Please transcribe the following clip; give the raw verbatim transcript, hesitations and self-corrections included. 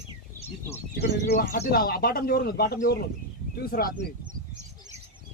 इथून. तिकडे इकडे हाती लावा, बाटमच्या वरून होत, बाटमच्या वरून होत. तुम्ही सर आत नाही.